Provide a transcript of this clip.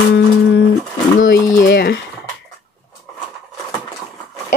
No yeah.